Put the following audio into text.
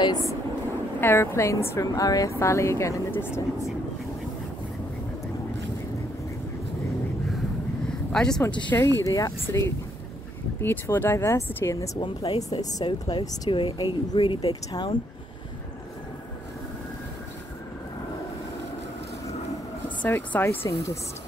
Those aeroplanes from RAF Faleigh again in the distance. I just want to show you the absolute beautiful diversity in this one place that is so close to a really big town. It's so exciting just